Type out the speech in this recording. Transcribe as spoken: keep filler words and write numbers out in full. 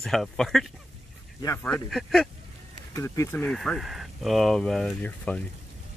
That fart? Yeah, I farted. Because the pizza made me fart. Oh man, you're funny.